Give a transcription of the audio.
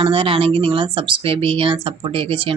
കാണുന്നവരാണെങ്കിൽ നിങ്ങൾ സബ്സ്ക്രൈബ് ചെയ്യാൻ സപ്പോർട്ട് ചെയ്യുകയൊക്കെ ചെയ്യണം.